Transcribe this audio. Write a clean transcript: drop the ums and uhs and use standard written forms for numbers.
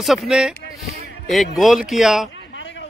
Joseph ने एक गोल किया।